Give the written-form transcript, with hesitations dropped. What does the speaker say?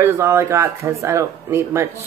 This is all I got because I don't need much.